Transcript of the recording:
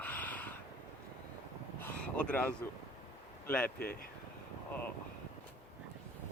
Od razu lepiej. O.